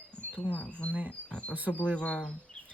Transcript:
То вони, особливо.